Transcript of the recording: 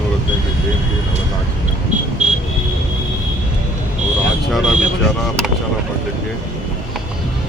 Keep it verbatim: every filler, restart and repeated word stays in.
ನೂರ ಹದಿನೈದನೇ ಜಯಂತಿ ನಾವೆಲ್ಲ ಆಚರಣೆ ಮಾಡ್ತಾ ಇದ್ದೀವಿ. ಅವರ ಆಚಾರ ವಿಚಾರ ಪ್ರಚಾರ ಮಾಡಲಿಕ್ಕೆ.